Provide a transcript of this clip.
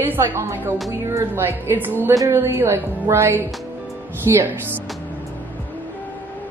It's like on like a weird, like it's literally like right here.